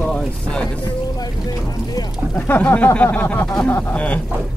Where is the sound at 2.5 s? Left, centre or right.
Left.